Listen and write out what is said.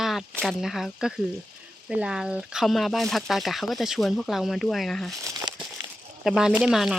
าติกันนะคะ ก็คือเวลาเขามาบ้านพักตากอากาศเขาก็จะชวนพวกเรามาด้วยนะคะ แต่มายไม่ได้มานาน